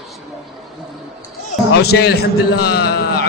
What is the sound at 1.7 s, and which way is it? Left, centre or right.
A man's voice, left.